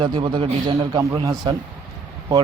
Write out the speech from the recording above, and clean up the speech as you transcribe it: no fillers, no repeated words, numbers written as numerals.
জাতীয় পতাকার ডিজাইনার কামরুল হাসান।